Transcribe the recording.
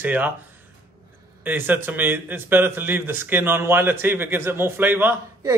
Here, he said to me, it's better to leave the skin on. Why, Lateef? It gives it more flavor? Yeah,